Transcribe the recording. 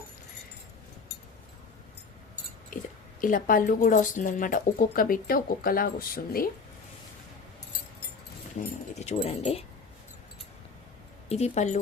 ఇది ఇలా పళ్ళు కూడా వస్తుంది అనమాట. ఒక్కొక్క బిట్ట ఒక్కొక్కలాగా వస్తుంది. ఇది చూడండి, ఇది పళ్ళు.